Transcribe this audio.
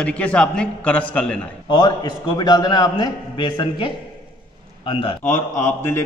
तरीके से आपने क्रश कर लेना है और इसको भी डाल देना है आपने बेसन के अंदर। और आपने ले